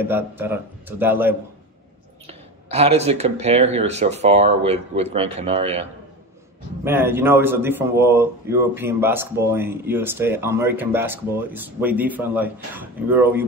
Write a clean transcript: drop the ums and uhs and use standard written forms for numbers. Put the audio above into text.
To that level. How does it compare here so far with Gran Canaria? Man, you know, it's a different world. European basketball and USA American basketball is way different. Like in Europe, you